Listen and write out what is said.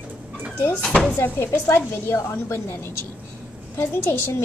This is our paper slide video on wind energy. Presentation.